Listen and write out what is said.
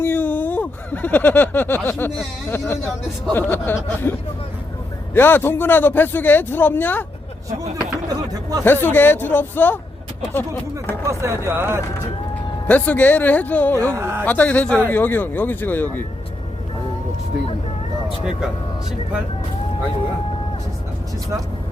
이유. 아쉽네. 인원이 안 돼서. 야, 동근아, 너 뱃속에 애 둘 없냐? 직원들 두 명을 데리고 왔어야지. 뱃속에 애 둘 없어? 직원 두 명 데리고 왔어야지. 아, 진짜. 뱃속에 애를 해줘. 여기 바닥에 대줘. 여기 여기 형 여기 찍어 여기. 아니, 이거 주댕이. 그러니까 7, 8 아니 뭐야? 7, 4 7, 4?